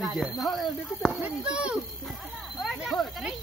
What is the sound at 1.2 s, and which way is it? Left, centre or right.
Speech, centre.